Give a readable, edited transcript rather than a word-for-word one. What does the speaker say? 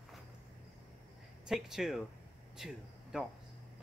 Take two. Two, dos.